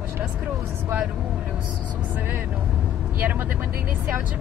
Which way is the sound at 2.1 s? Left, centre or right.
Right.